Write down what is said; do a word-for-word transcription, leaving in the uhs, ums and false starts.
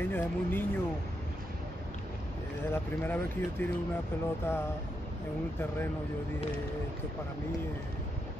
Desde muy niño, desde la primera vez que yo tiré una pelota en un terreno, yo dije: esto para mí. Eh,